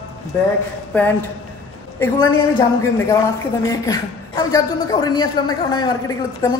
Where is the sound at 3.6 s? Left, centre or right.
Centre.